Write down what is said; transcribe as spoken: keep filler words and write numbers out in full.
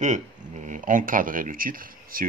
Peut encadrer le titre. Si.